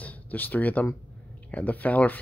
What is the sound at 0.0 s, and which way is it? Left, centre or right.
Speech, left.